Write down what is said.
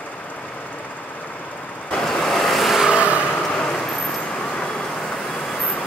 (no speech)